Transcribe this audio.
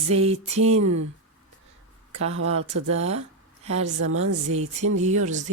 Zeytin. Kahvaltıda her zaman zeytin yiyoruz.